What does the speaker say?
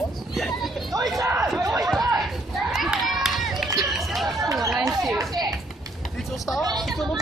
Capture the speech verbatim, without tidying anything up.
Nine two.